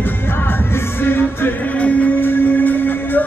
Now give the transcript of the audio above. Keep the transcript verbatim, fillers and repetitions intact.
This is the day.